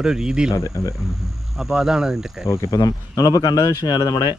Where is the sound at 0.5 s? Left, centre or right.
Left.